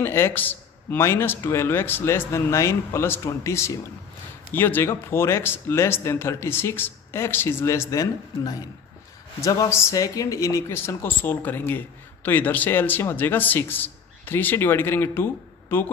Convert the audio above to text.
X minus 12x less than 9 plus 27, ये हो जाएगा 4x less than 36, x is less than 9। जब आप सेकंड इनइक्वेशन को सोल्व करेंगे तो इधर से एलसीएम आ जाएगा 6, 3 से डिवाइड करेंगे 2, 2 को।